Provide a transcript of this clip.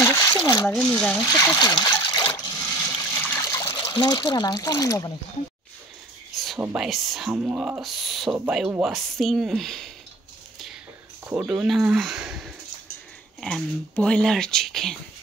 माबा जानो सोरबा सोरबा नायफोरा साम' माबानायखौ। सबाय साम', सबाय वासिं, खदुना and boiler chicken.